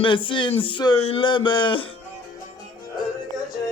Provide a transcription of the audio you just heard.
Mesin söyleme.